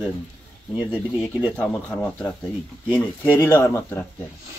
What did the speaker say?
Дедим. Мына жерде бир эки эле тамыр кармап турат деди, дене тери эле кармап турат деди.